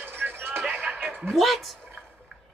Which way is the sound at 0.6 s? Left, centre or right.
Centre.